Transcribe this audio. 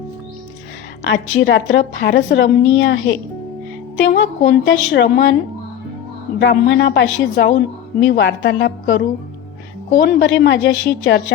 आजची रात्र फारच रमणीय आहे. तेव्हा कोणत्या श्रमण ब्राह्मणापाशी जाऊन मी वार्तालाप करू? कोण बरे माझ्याशी चर्चा?